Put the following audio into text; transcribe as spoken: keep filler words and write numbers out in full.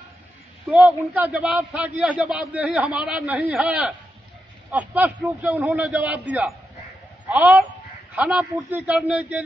तो उनका जवाब था कि यह जवाबदेही हमारा नहीं है। स्पष्ट रूप से उन्होंने जवाब दिया। और खाना पूर्ति करने के।